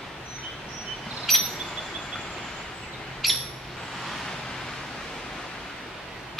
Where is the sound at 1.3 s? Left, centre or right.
Centre.